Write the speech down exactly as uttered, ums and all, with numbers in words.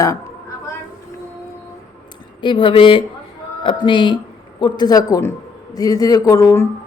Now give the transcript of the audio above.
এইভাবে আপনি করতে থাকুন, ধীরে ধীরে করুন।